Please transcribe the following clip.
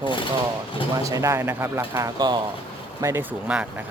ชคก็ถือว่าใช้ได้นะครับ ราคาก็ไม่ได้สูงมากนะครับ